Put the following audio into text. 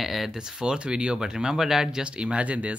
This fourth video, but remember that, just imagine this.